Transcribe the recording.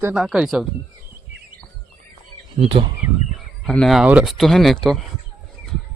તે ના કરી શકું જો. અને આવો રસ્તો છે ને એક તો.